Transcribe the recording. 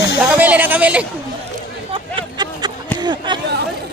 Nakabili, nakabili.